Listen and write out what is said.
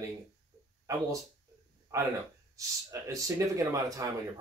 Almost, I don't know, a significant amount of time on your